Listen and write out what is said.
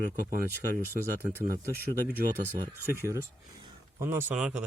Kapağını çıkarıyorsunuz, zaten tırnakta. Şurada bir cuvatası var. Söküyoruz. Ondan sonra arkadaşlar.